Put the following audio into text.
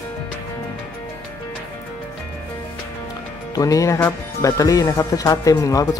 ตัวนี้นะครับแบตเตอรี่นะครับถ้าชาร์จเต็ม 100%